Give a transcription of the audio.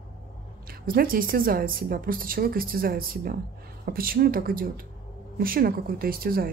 Вы знаете, истязает себя. Просто человек истязает себя. А почему так идет? Мужчина какой-то истязает.